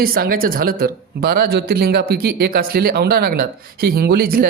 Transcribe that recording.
सांगायचं झालं तर 12 ज्योतिर्लिंगापैकी एक असलेले औंढा नागनाथ हे हिंगोली जिल्ह्यात.